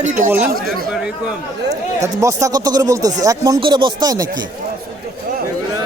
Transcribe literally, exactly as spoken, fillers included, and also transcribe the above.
একটু বললেন। তাতে বস্তা কত করে বলতেছে? এক মন করে বস্তায় নাকি?